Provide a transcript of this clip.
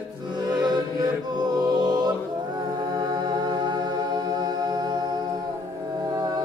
Ljepote.